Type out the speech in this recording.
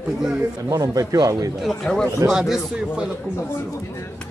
E mo non fai più la guida. No, adesso io fai la commissione.